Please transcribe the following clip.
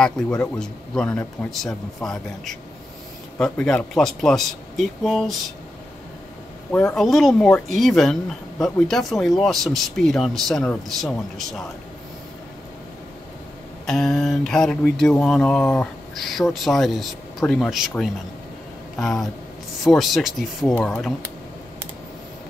Exactly what it was running at 0.75 inch. But we got a plus plus equals. We're a little more even, but we definitely lost some speed on the center of the cylinder side. And how did we do on our short side is pretty much screaming. 464. I don't